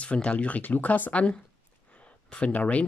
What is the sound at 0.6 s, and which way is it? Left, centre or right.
Speech, left.